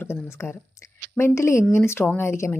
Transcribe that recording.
നമസ്കാരം. മെന്റലി എങ്ങനെ സ്ട്രോങ് ആയിരിക്കാം?